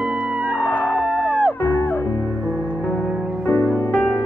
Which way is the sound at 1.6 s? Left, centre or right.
Left.